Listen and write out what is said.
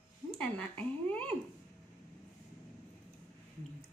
Enak.